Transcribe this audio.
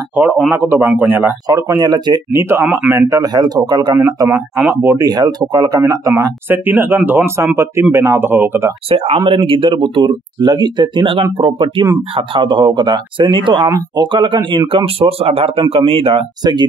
ᱦᱚᱲ ᱚᱱᱟ ᱠᱚᱫᱚ ᱵᱟᱝ ᱠᱚ ᱧᱮᱞᱟ᱾ ᱦᱚᱲ ᱠᱚ ᱧᱮᱞᱟ ᱪᱮᱫ ᱱᱤᱛᱚᱜ ᱟᱢᱟᱜ ᱢᱮᱱᱴᱟᱞ ᱦᱮᱞᱛᱷ ᱚᱠᱟ ᱞᱮᱠᱟ ᱢᱮᱱᱟᱜ ᱛᱟᱢᱟ, ᱟᱢᱟᱜ ᱵᱚᱰᱤ ᱦᱮᱞᱛᱷ ᱚᱠᱟ ᱞᱮᱠᱟ ᱢᱮᱱᱟᱜ ᱛᱟᱢᱟ, ᱥᱮ ᱛᱤᱱᱟᱹᱜ ᱜᱟᱱ ᱫᱷᱚᱱ ᱥᱚᱢᱯᱚᱛᱤᱢ ᱵᱮᱱᱟᱣ ᱫᱚᱦᱚ ᱟᱠᱟᱫᱟ, ᱥᱮ ᱟᱢᱨᱮᱱ ᱜᱤᱫᱟᱹᱨ ᱵᱩᱛᱩᱨ ᱞᱟᱹᱜᱤᱫ ᱛᱮ ᱛᱤᱱᱟᱹᱜ ᱜᱟᱱ ᱯᱨᱚᱯᱟᱨᱴᱤᱢ ᱦᱟᱛᱟᱣ ᱫᱚᱦᱚ ᱟᱠᱟᱫᱟ, ᱥᱮ ᱱᱤᱛᱚᱜ ᱟᱢ ᱚᱠᱟ ᱞᱮᱠᱟᱱ ᱤᱱᱠᱟᱢ ᱥᱳᱨᱥ ᱟᱫᱷᱟᱨ ᱛᱮᱢ ᱠᱟᱹᱢᱤᱭᱮᱫᱟ, ᱥᱮ।